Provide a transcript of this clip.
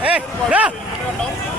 ഏയ്.